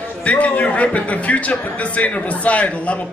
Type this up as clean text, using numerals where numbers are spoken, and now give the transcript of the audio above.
Thinking you ripping the future, but this ain't a recital. I'm a